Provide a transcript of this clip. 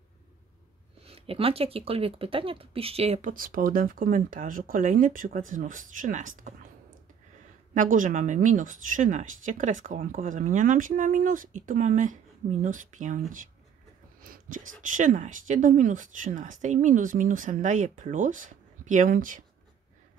Jak macie jakiekolwiek pytania, to piszcie je pod spodem w komentarzu. Kolejny przykład znów z trzynastką. Na górze mamy minus 13, kreska ułamkowa zamienia nam się na minus i tu mamy minus 5. Czyli z 13 do minus 13, minus z minusem daje plus 5.